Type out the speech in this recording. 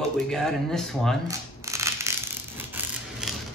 What we got in this one.